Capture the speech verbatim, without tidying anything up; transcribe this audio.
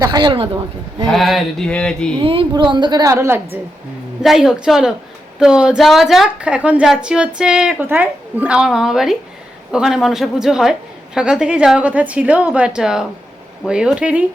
দেখা গেল না তোমাকে। হ্যাঁ, রেডি হয়ে গেছি। এই পুরো অন্ধকারে আরো লাগছে। যাই হোক, চলো তো যাওয়া যাক। এখন যাচ্ছি হচ্ছে কোথায়, আমার মামা বাড়ি। ওখানে মনসা পুজো হয়। সকাল থেকেই যাওয়ার কথা ছিল, বাট হয়ে ওঠেনি।